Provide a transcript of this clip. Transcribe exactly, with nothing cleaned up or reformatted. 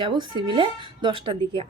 যাবো সিভিলে দশটার দিকে।